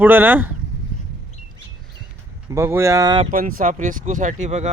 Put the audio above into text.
पुढं ना बघूया आपण साप रेस्क्यूसाठी बघा.